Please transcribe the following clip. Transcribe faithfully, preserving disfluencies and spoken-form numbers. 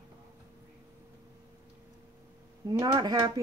Not happy.